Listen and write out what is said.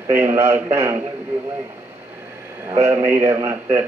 Seen a lot of times, but I made that myself.